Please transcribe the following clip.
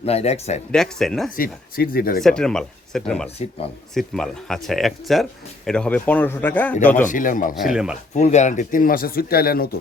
না, এটা এক সাইড। এটা এক সাইড না? সিট, সিট যেটা। সেটের মাল, সেটের মাল। সিট মাল। সিট মাল। আচ্ছা, 1 4, এটা হবে 1500 টাকা ডজন। এটা আমার শিলের মাল, হ্যাঁ। শিলের মাল। ফুল গ্যারান্টি, 3 মাসের সুইটটা এলে নতুন।